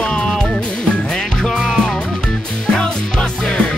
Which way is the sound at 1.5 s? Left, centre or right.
Centre.